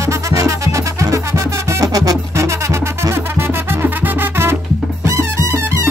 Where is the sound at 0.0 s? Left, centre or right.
Right.